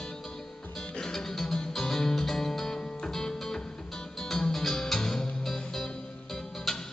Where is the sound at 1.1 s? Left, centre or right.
Centre.